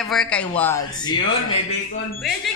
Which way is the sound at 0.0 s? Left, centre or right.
Centre.